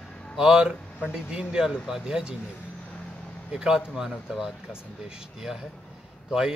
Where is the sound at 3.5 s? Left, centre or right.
Centre.